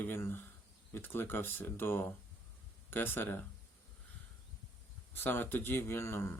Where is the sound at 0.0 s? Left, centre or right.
Left.